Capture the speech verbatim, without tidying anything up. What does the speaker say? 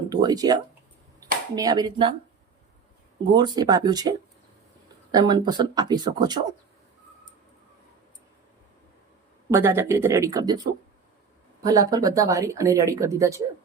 બનતું હોય છે. મેં આવી રીતના ગોળ શેપ આપ્યો છે, તમે મનપસંદ આપી શકો છો. બધા જ આવી રીતે રેડી કરી દઈશું. ફલાફલ બધા વારી અને રેડી કરી દીધા છે.